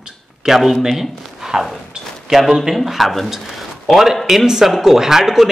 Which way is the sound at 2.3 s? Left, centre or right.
Centre.